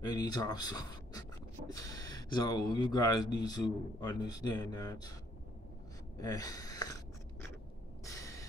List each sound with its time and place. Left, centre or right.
0.0 s speech: centre
6.1 s speech: centre
8.0 s a sound: centre